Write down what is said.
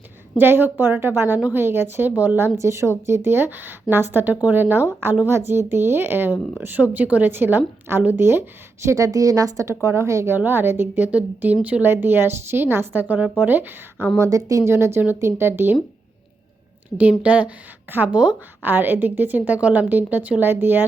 যাই হোক, পরোটা বানানো হয়ে গেছে। বললাম যে সবজি দিয়ে নাস্তাটা করে নাও। আলু ভাজি দিয়ে সবজি করেছিলাম আলু দিয়ে, সেটা দিয়ে নাস্তাটা করা হয়ে গেল। আর এদিক দিয়ে তো ডিম চুলায় দিয়ে আসছি। নাস্তা করার পরে আমাদের তিনজনের জন্য তিনটা ডিমটা খাবো। আর এদিক দিয়ে চিন্তা করলাম ডিমটা চুলায় দিয়ে।